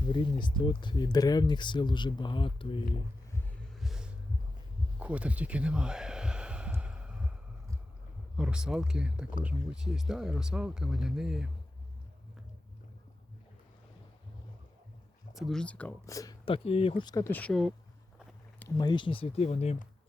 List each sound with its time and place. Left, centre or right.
0.4 s speech: centre
3.8 s a sound: centre
8.4 s speech: centre
15.4 s speech: centre
18.6 s speech: centre